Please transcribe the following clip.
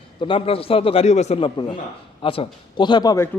তো নাম ট্রান্সফার ছাড়া তো গাড়িও বেচেন না আপনারা? না। আচ্ছা, কোথায় পাবে একটু?